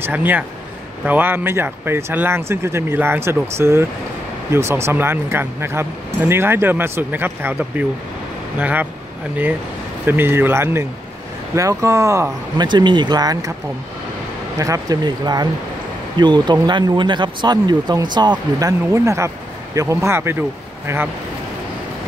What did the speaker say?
ชั้นเนี่ยแต่ว่าไม่อยากไปชั้นล่างซึ่งก็จะมีร้านสะดวกซื้อ อยู่ 2-3 ร้านเหมือนกันนะครับอันนี้ก็ให้เดินมาสุดนะครับแถว W นะครับอันนี้จะมีอยู่ร้านหนึ่ง แล้วก็มันจะมีอีกร้านครับผม นะครับจะมีอีกร้าน อยู่ตรงด้านนู้นนะครับซ่อนอยู่ตรงซอกอยู่ด้านนู้นนะครับเดี๋ยวผมพาไปดูนะครับ